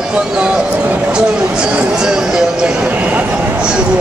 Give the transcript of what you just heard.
このズンズンズンって音すごい。